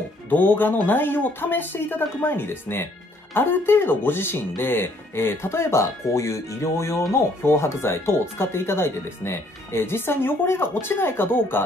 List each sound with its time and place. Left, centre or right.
0.3 s speech: left